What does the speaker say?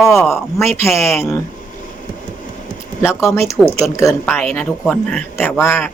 ไม่แพง แล้วก็ไม่ถูกจนเกินไปนะทุกคนนะ แต่ว่า